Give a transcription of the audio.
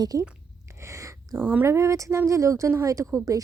তো আমরা ভেবেছিলাম যে লোকজন হয়তো খুব বেশি।